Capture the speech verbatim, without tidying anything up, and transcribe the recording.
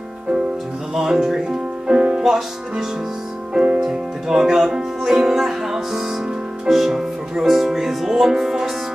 Do the laundry, wash the dishes, take the dog out, clean the house, shop for groceries, look for